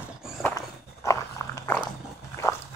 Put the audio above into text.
(no speech)